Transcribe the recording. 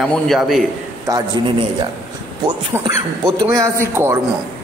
কেমন যাবে তা জেনে নিয়ে যান। প্রথমে আসি কর্ম।